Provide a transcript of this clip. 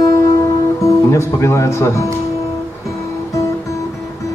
Мне вспоминается.